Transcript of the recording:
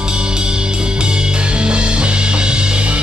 (no speech)